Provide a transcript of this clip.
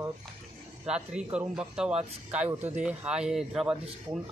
रात्री करून बघता आज काय होतं ते. हा आहे हैदराबादी स्पून.